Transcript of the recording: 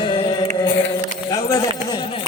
Lagu.